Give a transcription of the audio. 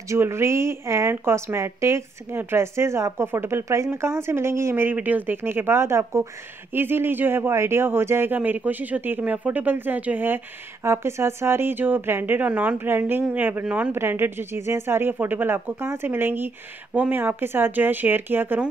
Jewellery and cosmetics dresses आपको affordable price में कहाँ से मिलेंगी, ये मेरी वीडियोस देखने के बाद आपको इजीली जो है वो आइडिया हो जाएगा। मेरी कोशिश होती है कि मैं अफोर्डेबल जो है आपके साथ सारी जो ब्रांडेड और नॉन ब्रांडेड जो चीज़ें हैं सारी अफोर्डेबल आपको कहाँ से मिलेंगी वो मैं आपके साथ जो है शेयर किया करूँ।